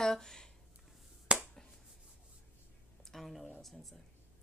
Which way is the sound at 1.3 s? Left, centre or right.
Right.